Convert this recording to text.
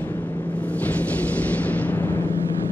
(no speech)